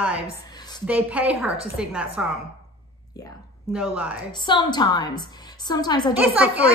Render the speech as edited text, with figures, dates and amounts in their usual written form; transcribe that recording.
Lives. They pay her to sing that song. Yeah. No lie. Sometimes I do it for free.